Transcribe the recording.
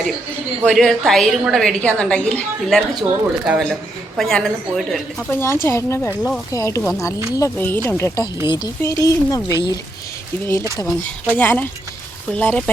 അപ്പോൾ ഒരു തൈരും കൂടെ മേടിക്കാന്നുണ്ടെങ്കിൽ പിള്ളേർക്ക് ചോറ് കൊടുക്കാമല്ലോ. അപ്പോൾ ഞാനൊന്ന് പോയിട്ട് വരട്ടെ. അപ്പോൾ ഞാൻ ചേട്ടന് വെള്ളമൊക്കെ ആയിട്ട് പോകാം. നല്ല വെയിലുണ്ട് കേട്ടോ, എരിപെരിയുന്ന വെയിൽ, ഈ വെയിലത്തെ വന്ന്. അപ്പോൾ ഞാൻ പിള്ളേരെ.